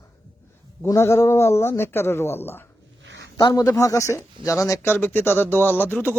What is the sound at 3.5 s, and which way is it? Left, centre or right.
Speech, left.